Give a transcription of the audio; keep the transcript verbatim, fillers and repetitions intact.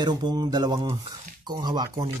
Meron pong dalawang kung hawak ko.